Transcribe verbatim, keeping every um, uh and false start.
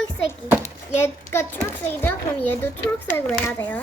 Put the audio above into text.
초록색이 얘가 초록색이죠? 그럼 얘도 초록색으로 해야 돼요.